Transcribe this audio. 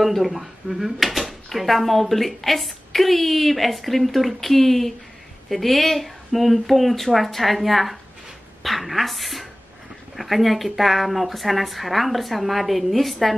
Dondurma. Kita mau beli es krim Turki. Jadi mumpung cuacanya panas, makanya kita mau ke sana sekarang bersama Denis dan